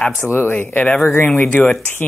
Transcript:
Absolutely. At Evyrgreen, we do a